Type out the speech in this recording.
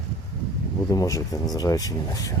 Будемо жити, незважаючи ні на що.